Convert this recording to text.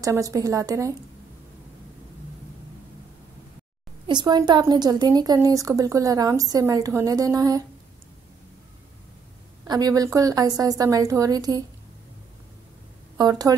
चम्मच पे हिलाते रहें। इस पॉइंट पे आपने जल्दी नहीं करनी, इसको बिल्कुल आराम से मेल्ट होने देना है। अब ये बिल्कुल आहिस्ता आहिस्ता मेल्ट हो रही थी और थोड़ी।